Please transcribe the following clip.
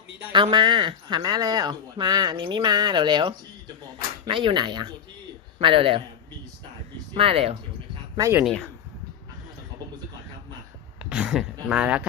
เอามา หาแม่เร็ว มามิมี่มาเร็วๆแม่อยู่ไหนอะ มาเร็วๆมาเร็ว แม่อยู่เนี่ย มาแล้วค่ะ。